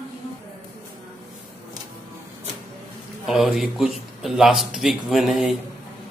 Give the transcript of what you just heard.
और ये कुछ लास्ट वीक मैंने।